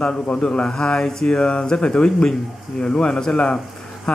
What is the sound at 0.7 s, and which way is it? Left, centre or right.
Speech, left.